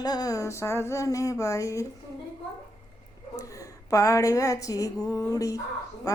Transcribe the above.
साजने बाई. पाडव्याची गुढी.